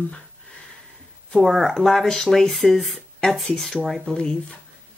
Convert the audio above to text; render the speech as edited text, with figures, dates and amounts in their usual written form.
For Lavish Lace's Etsy store, I believe.